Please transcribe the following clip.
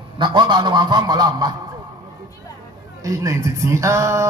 Na ɔba no wamfa mmɔla amma. Eyi na ntete.